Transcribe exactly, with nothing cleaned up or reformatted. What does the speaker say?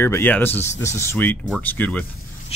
But yeah, this is this is sweet. Works good with